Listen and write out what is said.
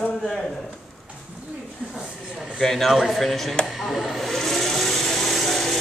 Okay, now we're finishing.